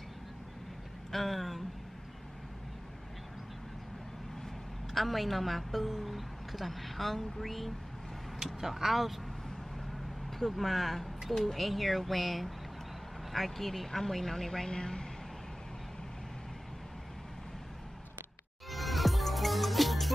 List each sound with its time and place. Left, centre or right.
1.1 s a woman's voice: centre
4.9 s a woman's voice: centre
8.4 s speech: centre
10.4 s a woman's voice: centre
14.7 s a woman's voice: left
18.7 s music: centre